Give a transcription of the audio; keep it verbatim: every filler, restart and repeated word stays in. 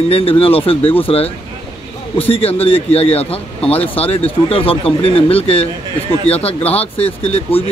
Indian divisional office Begusarai, उसी के अंदर ये किया गया था। हमारे सारे डिस्ट्रीब्यूटर्स और कंपनी ने मिल के इसको किया था। ग्राहक से इसके लिए कोई भी।